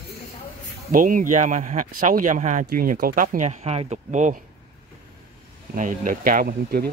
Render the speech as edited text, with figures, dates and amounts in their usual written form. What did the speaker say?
4 Yamaha, 6 Yamaha chuyên về cao tốc nha, 2 turbo. Này đợt cao mình cũng chưa biết.